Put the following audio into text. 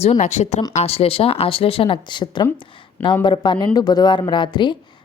నక్షత్రం ఆశ్లేష. ఆశ్లేష నక్షత్రం నవంబర్ 12 బుధవారం రాత్రి.